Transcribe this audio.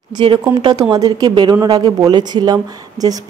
যেরকমটা তোমাদেরকে বেরোনোর আগে বলেছিলাম যে।